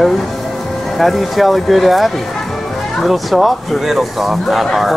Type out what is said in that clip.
How do you tell a good Abbey? A little soft? A little soft, not hard.